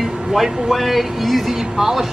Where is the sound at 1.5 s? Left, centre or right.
Centre.